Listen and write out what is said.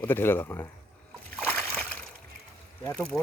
ওতে ঢেলে দাও। হ্যাঁ। এত বড়।